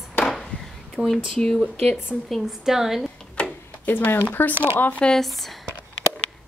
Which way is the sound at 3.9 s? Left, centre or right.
Left.